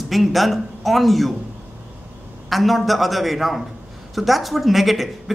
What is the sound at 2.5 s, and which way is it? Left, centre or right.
Speech, centre.